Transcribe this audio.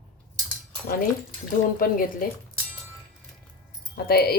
आणि धुवून पण घेतले. आता.